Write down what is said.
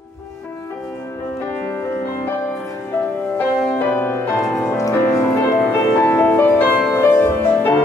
(no speech)